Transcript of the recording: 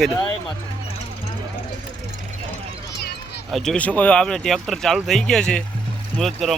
આ જોઈ શકો છો, આપણે ટ્રેક્ટર ચાલુ થઈ ગયા છે મુહૂર્ત કરવા.